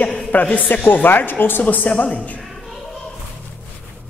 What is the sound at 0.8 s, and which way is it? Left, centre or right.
Speech, left.